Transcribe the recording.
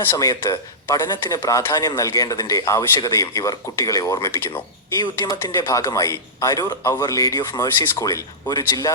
സമയത്ത് പഠനത്തിന് പ്രാധാന്യം നൽകേണ്ടതിന്റെ ആവശ്യകതയും ഇവർ കുട്ടികളെ ഓർമ്മിപ്പിക്കുന്നു. ഈ ഉദ്യമത്തിന്റെ ഭാഗമായി Aroor our lady of Mercy സ്കൂളിൽ ഒരു ജില്ലാ